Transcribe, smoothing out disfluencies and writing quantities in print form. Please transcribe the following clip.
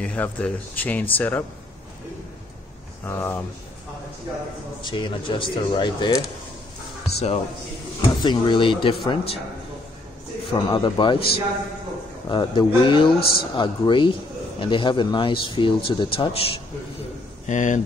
You have the chain setup, chain adjuster right there. So nothing really different from other bikes. The wheels are gray and they have a nice feel to the touch. And